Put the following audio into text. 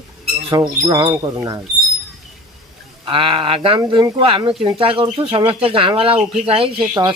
ଗ୍ରହଣ କରୁନାହାନ୍ତି। ଆଗାମୀ ଦିନକୁ ଆମେ ଚିନ୍ତା କରୁଛୁ, ସମସ୍ତେ ଗାଁ ବାଲା ଉଠି ଯାଇ ସେ।